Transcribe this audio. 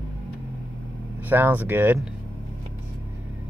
Sounds good.